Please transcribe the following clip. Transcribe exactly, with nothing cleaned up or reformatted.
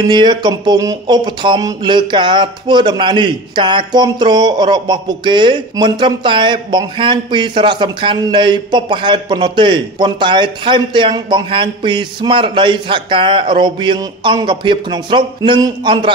នាកំពុងឧបត្ថម្ភលើការធ្វើដំណើរនេះ។ ការគាំទ្ររបស់ពួកគេមិនត្រឹមតែបង្ហាញពីសារៈសំខាន់នៃបុព្វហេតុប៉ុណ្ណោះទេ ប៉ុន្តែថែមទាំងបង្ហាញពីស្មារតីសហការរវាងអង្គភាពក្នុងស្រុកនិងអន្តរ